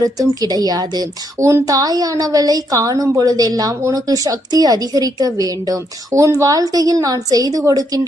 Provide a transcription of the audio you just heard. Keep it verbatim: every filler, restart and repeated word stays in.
கருத்தும் கிடையாது. உன் தாயானவளை காணும் பொழுதெல்லாம் உனக்கு சக்தி அதிகரிக்க வேண்டும். உன் வாழ்க்கையில் நான் செய்து கொடுக்கின்ற.